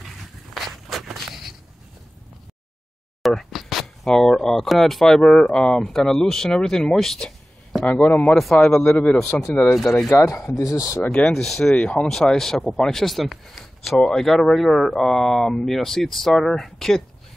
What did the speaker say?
Our coconut fiber kind of loose and everything moist. I'm going to modify a little bit of something that I got. This is, again, this is a home size aquaponic system. So I got a regular seed starter kit.